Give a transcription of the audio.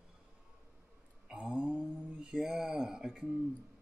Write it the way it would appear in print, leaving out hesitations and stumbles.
Oh, yeah, I can.